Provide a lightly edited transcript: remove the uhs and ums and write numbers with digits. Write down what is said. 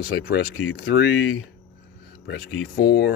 Say press key 3, press key 4.